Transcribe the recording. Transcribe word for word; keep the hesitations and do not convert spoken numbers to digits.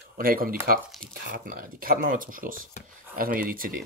Und hey, kommen die, Ka die Karten, Alter. Die Karten machen wir zum Schluss. Erstmal hier die C D.